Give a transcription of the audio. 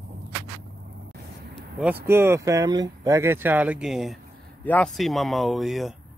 What's good, family? Back at y'all again. Y'all see mama over here.